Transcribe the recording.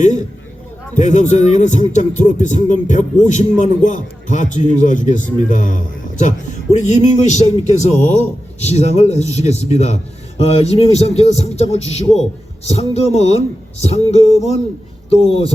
대성선생에는 상장 트로피 상금 150만 원과 가치 인사 주겠습니다. 자, 우리 이민근 시장님께서 시상을 해주시겠습니다. 이민근 시장님께서 상장을 주시고 상금은 또.